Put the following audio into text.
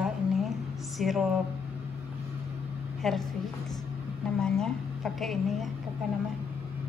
Ini sirup Hervix namanya, pakai ini ya, apa namanya?